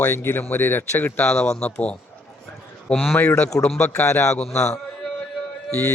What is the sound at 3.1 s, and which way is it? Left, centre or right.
Speech, left.